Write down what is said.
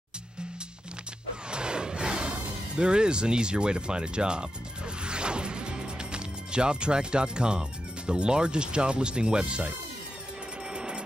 There is an easier way to find a job. JobTrac.com, the largest job listing website.